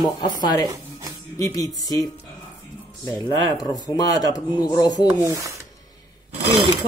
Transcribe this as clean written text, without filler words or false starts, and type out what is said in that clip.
A fare i pizzi. Bella, profumata, un profumo. Quindi qua.